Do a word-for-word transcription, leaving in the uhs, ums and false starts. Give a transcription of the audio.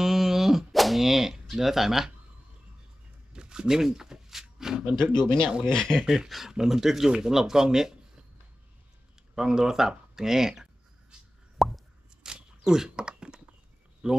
นี่เนื้อใส่ไหม นี่มัน บันทึกอยู่ไหมเนี่ยโอเค มันบันทึกอยู่สำหรับกล้องนี้ กล้องโทรศัพท์นี่ อุ้ย